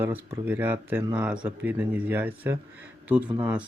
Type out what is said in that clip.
Зараз провіряти на заплідненість яйця. Тут в нас